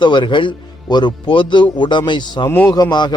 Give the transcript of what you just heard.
கிறிஸ்தவர்கள் ஒரு பொது உடைமை சமூகமாக